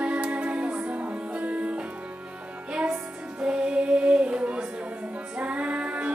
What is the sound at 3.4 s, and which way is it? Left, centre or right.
Music, right.